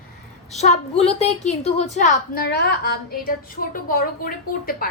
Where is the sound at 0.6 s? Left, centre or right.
Left.